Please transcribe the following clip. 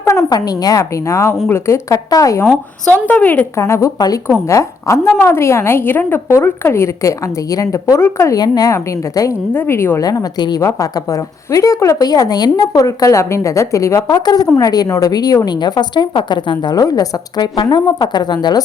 தர்ப்பணம் பண்ணீங்க அப்படின்னா உங்களுக்கு கட்டாயம் சொந்த வீடு கனவு பலிக்குங்க. அந்த மாதிரியான இரண்டு பொருட்கள் இருக்கு. அந்த இரண்டு பொருட்கள் என்ன அப்படின்றத இந்த வீடியோவில் நம்ம தெளிவாக பார்க்க போகிறோம். வீடியோக்குள்ளே போய் அந்த என்ன பொருட்கள் அப்படின்றத தெளிவாக பார்க்கறதுக்கு முன்னாடி என்னோட வீடியோ நீங்கள் ஃபஸ்ட் டைம் பார்க்கறதா இருந்தாலோ இல்லை சப்ஸ்கிரைப் பண்ணாமல் பார்க்கறதா இருந்தாலோ.